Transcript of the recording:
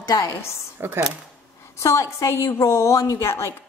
Dice. Okay. So like say you roll and you get like